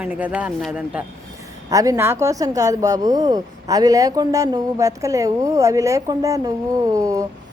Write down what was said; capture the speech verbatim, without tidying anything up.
కదా అన్నాడంట. అవి నా కోసం కాదు బాబు, అవి లేకుండా నువ్వు బతకలేవు, అవి లేకుండా నువ్వు.